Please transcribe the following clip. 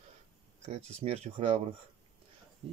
Кажется, смертью храбрых.